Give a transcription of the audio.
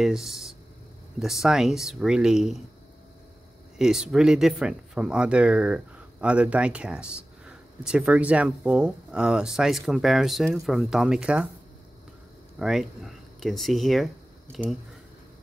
Is the size really is really different from other diecasts. Let's say, for example, size comparison from Tomica. All right, you can see here, okay.